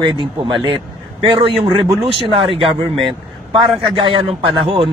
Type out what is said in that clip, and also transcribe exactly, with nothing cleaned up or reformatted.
Pwedeng pumalit. Pero yung revolutionary government, parang kagaya nung panahon.